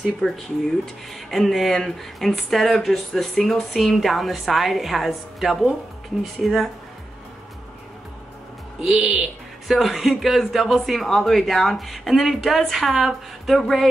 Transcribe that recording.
Super cute. And then instead of just the single seam down the side, it has double. Can you see that? Yeah. So it goes double seam all the way down. And then it does have the